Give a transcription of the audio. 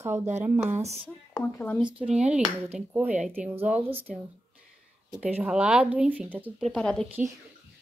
Caldar a massa com aquela misturinha ali, mas eu tenho que correr. Aí tem os ovos, tem o queijo ralado, enfim, tá tudo preparado aqui.